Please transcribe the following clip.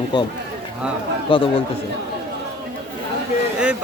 কম। হ্যাঁ। কত বলতেছে? এই।